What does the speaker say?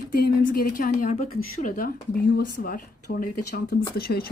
Denememiz gereken yer, bakın şurada bir yuvası var. Tornavida çantamızı da şöyle.